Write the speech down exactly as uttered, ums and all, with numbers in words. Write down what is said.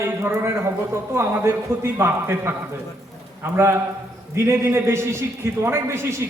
এই ধরনের হব, তত আমাদের ক্ষতি বাড়তে থাকবে। আমরা দিনে দিনে বেশি শিক্ষিত, অনেক বেশি শিক্ষিত।